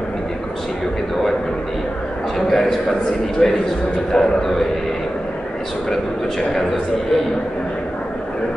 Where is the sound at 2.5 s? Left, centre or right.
Centre.